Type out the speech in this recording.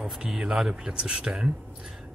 Auf die Ladeplätze stellen.